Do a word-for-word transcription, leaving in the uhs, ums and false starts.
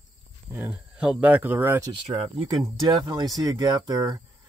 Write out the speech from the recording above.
And held back with a ratchet strap. You can definitely see a gap there.